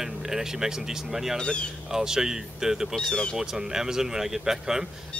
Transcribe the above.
And actually make some decent money out of it. I'll show you the books that I bought on Amazon when I get back home.